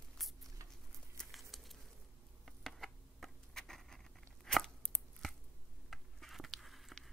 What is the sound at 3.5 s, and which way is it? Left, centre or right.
Patter, centre.